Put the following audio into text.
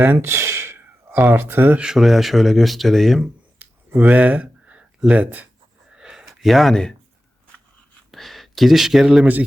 Direnç artı, şuraya şöyle göstereyim, V LED. Yani giriş gerilimimiz.